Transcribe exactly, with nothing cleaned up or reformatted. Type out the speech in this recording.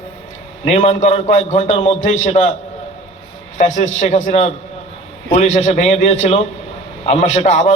নির্মাণ করার কয়েক ঘন্টার মধ্যেই সেটা ফ্যাসিস্ট শেখ হাসিনার পুলিশ এসে ভেঙে দিয়েছিল। আমরা সেটা আবার।